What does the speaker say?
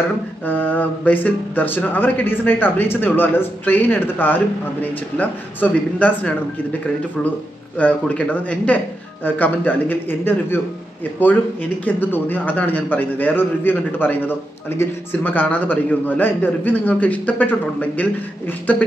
കാരണം ബേസിൽ, ദർശനം അവരൊക്കെ ഡീസന്റായിട്ട് അഭിനയിച്ചതേ ഉള്ളൂ, അല്ലാതെ സ്ട്രെയിൻ എടുത്തിട്ട് ആരും അഭിനയിച്ചിട്ടില്ല. സോ വിപിൻ ദാസിനാണ് നമുക്ക് ഇതിന്റെ ക്രെഡിറ്റ് ഫുള്ള് കൊടുക്കേണ്ടത്. എന്റെ കമൻറ്റ് അല്ലെങ്കിൽ എന്റെ റിവ്യൂ എപ്പോഴും എനിക്കെന്ത് തോന്നിയോ അതാണ് ഞാൻ പറയുന്നത്. വേറൊരു റിവ്യൂ കണ്ടിട്ട് പറയുന്നതോ അല്ലെങ്കിൽ സിനിമ കാണാതെ പറയുകയൊന്നുമല്ല. എന്റെ റിവ്യൂ നിങ്ങൾക്ക് ഇഷ്ടപ്പെട്ടിട്ടുണ്ടെങ്കിൽ.